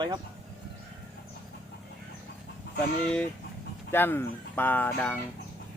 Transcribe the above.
ไปครับ สนีจันป่าดัง